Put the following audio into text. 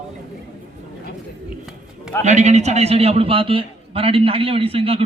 या ठिकाणी चढाईसाठी आपण पाहतोय मराठी नागलेवाडी संघाकडून.